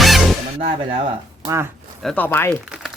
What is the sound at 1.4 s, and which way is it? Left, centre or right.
Speech, centre.